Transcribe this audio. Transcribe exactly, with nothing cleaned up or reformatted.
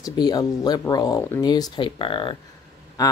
To be a liberal newspaper.